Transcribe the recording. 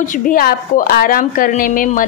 कुछ भी आपको आराम करने में।